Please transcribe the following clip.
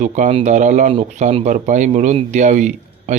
दुकानदाराला नुकसान भरपाई मिळवून द्यावी.